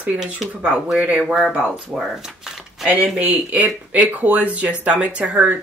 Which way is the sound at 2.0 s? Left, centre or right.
Centre.